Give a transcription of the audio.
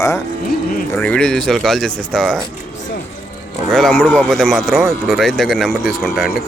ఎవరైనా వీడియో చూసి వాళ్ళు కాల్ చేసి ఇస్తావా? ఒకవేళ అమ్ముడు పోతే మాత్రం ఇప్పుడు రైతు దగ్గర నెంబర్ తీసుకుంటా అండి.